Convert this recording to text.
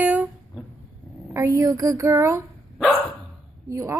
Are you a good girl? You are.